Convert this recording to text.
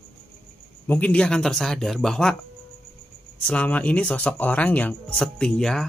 Mungkin dia akan tersadar bahwa selama ini sosok orang yang setia,